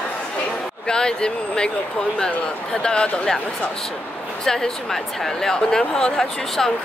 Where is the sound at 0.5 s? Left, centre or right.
Centre.